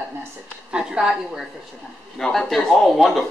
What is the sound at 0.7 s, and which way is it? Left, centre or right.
Speech, centre.